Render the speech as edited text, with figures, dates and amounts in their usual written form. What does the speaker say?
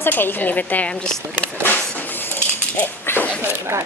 It's okay, you can leave it there. I'm just looking for this. I got.